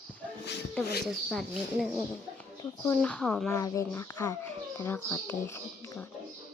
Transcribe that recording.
แต่มันจะสั่นนิดนึง ทุกคนขอมาเลยนะคะ แต่เราขอตีเส้นก่อน